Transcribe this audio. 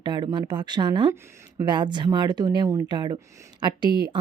మన పక్షాన వ్యాజ్యమాడుతూనే ఉంటాడు. అట్టి.